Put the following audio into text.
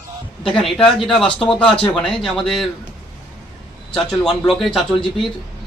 দেখেন, এটা যেটা বাস্তবতা আছে ওখানে, যে আমাদের চাঁচল 1 ব্লকে চাঁচল জিপির